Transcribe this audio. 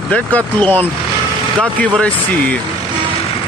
Декатлон, как и в России.